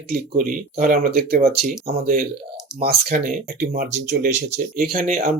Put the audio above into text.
Click করি, তাহলে আমরা দেখতে পাচ্ছি আমাদের মাঝখানে একটি মার্জিন চলে এসেছে। এখানে আমরা